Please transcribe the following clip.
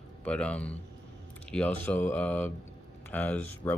But he also has